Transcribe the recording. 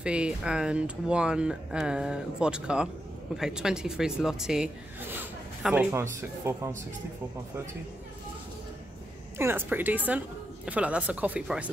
And one vodka. We paid 23 zloty. How many? £4.60, £4.30. I think that's pretty decent. I feel like that's a coffee price.